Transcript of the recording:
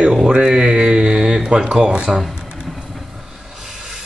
Ore qualcosa.